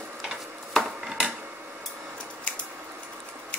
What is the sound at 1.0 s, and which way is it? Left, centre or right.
Dishes, centre.